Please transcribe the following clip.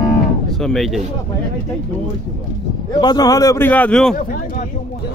Essa média aí. Patrão, valeu, obrigado, viu?